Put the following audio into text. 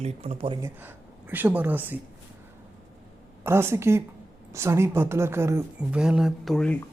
Lead பண்ண போகிறீங்க. ரிஷப ராசிக்கு சனி 10ல் இருக்கார். வேலை, தொழில்.